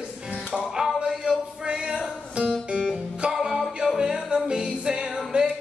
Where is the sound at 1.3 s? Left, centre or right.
Right.